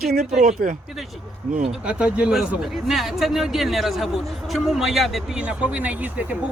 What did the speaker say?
Не проти. Підождіть. Ну. Это отдельный разговор. Не, це не отдельный разговор. Чому моя дитина повинна їздити?